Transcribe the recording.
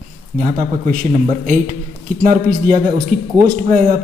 यहाँ पे आपका क्वेश्चन नंबर 8, कितना रुपीस दिया गया, उसकी कॉस्ट प्राइस।